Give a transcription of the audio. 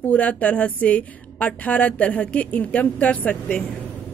पूरा तरह से 18 तरह के इनकम कर सकते हैं।